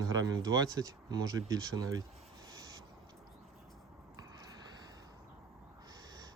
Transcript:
Грамів 20, може більше навіть.